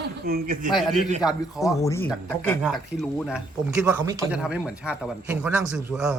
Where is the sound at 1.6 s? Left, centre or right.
Centre.